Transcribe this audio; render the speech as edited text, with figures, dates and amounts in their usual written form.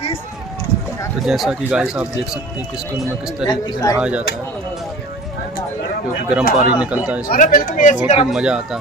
तो जैसा कि गाइस आप देख सकते हैं किस कुंड में किस तरीके से नहाया जाता है, क्योंकि गर्म पानी निकलता है इसमें और बहुत ही मज़ा आता है।